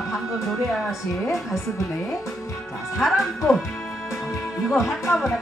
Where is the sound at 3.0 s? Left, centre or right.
Centre.